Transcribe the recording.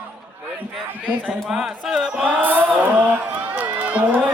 เดินเก็บใส่ขวาเสิร์ฟ ออก โอ้ย